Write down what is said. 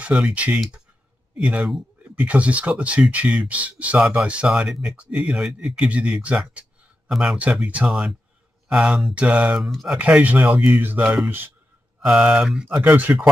Fairly cheap, you know, because it's got the two tubes side by side. It makes, you know, it gives you the exact amount every time. And occasionally I'll use those. I go through quite